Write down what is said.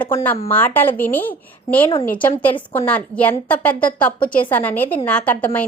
మాటలు విని నేను నిజం తెలుసుకున్నాను. ఎంత పెద్ద తప్పు చేశాననేది నాకు అర్థమైంది.